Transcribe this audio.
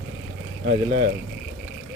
Ala.